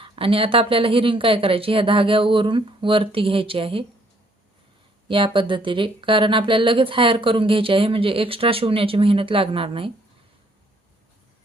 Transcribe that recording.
आणि आता आपल्याला ही रिंग काय करायची, ह्या धाग्यावरून वरती घ्यायची आहे या पद्धतीने, कारण आपल्याला लगेच हायर करून घ्यायची आहे, म्हणजे एक्स्ट्रा शिवण्याची मेहनत लागणार नाही.